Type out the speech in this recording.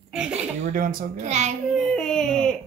You were doing so good. Can I read it?